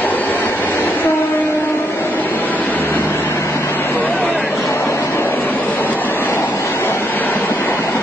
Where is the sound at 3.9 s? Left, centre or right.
Left.